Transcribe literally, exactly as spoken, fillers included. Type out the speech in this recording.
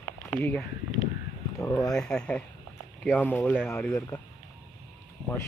ठीक है। तो आए हाय हाय क्या माहौल है यार इधर का।